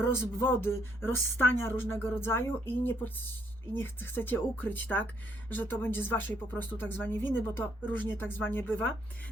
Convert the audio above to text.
Rozwody, rozstania różnego rodzaju i nie chcecie ukryć, tak, że to będzie z waszej po prostu tak zwanej winy, bo to różnie tak zwanie bywa.